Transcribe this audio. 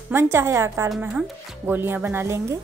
मन चाहे आकार में हम गोलियां बना लेंगे।